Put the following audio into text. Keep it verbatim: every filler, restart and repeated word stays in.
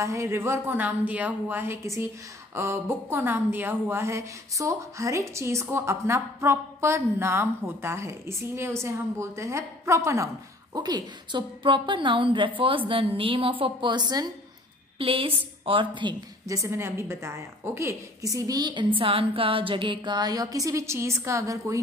है, रिवर को नाम दिया हुआ है, किसी बुक को नाम दिया हुआ है। सो, हर एक चीज को अपना प्रॉपर नाम होता है, इसीलिए उसे हम बोलते हैं proper noun. Okay, so proper noun refers the name of a person, place और थिंग, जैसे मैंने अभी बताया। ओके, किसी भी इंसान का, जगह का या किसी भी चीज का अगर कोई।